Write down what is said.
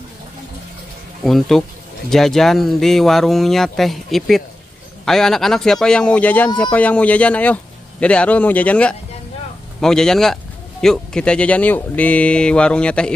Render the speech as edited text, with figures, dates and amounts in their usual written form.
Untuk jajan di warungnya Teh Ipit. Ayo anak-anak, siapa yang mau jajan? Siapa yang mau jajan? Ayo. Dede Arul mau jajan nggak? Mau jajan nggak? Yuk kita jajan yuk di warungnya Teh.